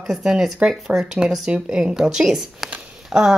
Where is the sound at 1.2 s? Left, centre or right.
Centre.